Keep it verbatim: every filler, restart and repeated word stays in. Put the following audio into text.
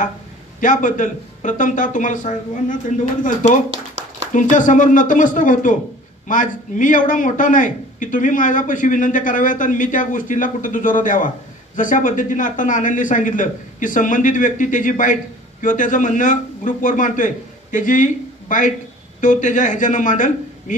त्याबद्दल प्रथमतः तुम्हाला सर्वांना दंडवत घालतो, तुमच्या समोर नतमस्तक होतो. माझ मी एवढा मोठा नाही की तुम्ही माझ्यापाशी विनंती कराव्यात आणि मी त्या गोष्टीला कुठं दुजोरा द्यावा. जशा पद्धतीनं आता नानांनी सांगितलं की संबंधित व्यक्ती त्याची बाईट किंवा त्याचं म्हणणं ग्रुपवर मांडतोय, त्याची बाईट तो त्याच्या ह्याच्यानं मांडल. मी.